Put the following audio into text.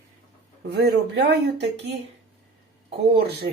Виробляю такі коржики.